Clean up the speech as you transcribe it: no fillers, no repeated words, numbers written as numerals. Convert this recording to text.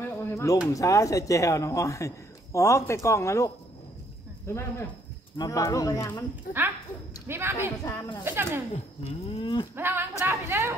ลุ่มซะใส่แจ่วน้อย ออกแต่กล้องนะลูก มาบัง ลูกกระยางมัน อ่ะ พี่มาพี่ ภาษามัน ไปจับหนึ่ง มาทางหลังพอได้พี่เร็ว